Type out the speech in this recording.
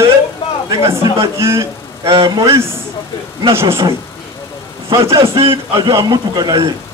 Ndenge asimbaki Moïse na Josue, Fatshi azwi avion ya mutuka na ye.